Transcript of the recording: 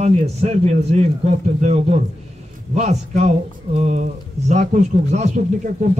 Serbia ZN Kopen deo Bor. Vas kao zakonskog zastupnika kompanije.